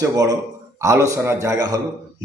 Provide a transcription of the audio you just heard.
বড় আলোচনার জায়গা হলো।